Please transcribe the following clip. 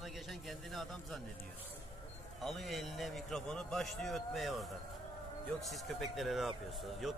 Geçen kendini adam zannediyor. Alıyor eline mikrofonu, başlıyor ötmeye orada. Yok siz köpeklere ne yapıyorsunuz? Yok.